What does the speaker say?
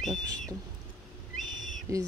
Так что. И